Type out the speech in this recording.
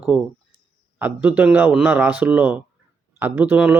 అద్భుతంగా ఉన్న రాసుల్లో అద్భుతంలో.